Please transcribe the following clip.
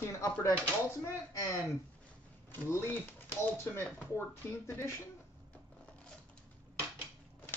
Upper Deck Ultimate and Leaf Ultimate 14th edition.